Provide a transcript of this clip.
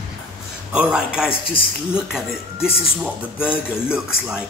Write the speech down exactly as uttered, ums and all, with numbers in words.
Alright guys, just look at it. This is what the burger looks like.